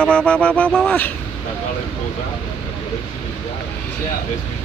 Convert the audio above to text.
Nah, kalau posat.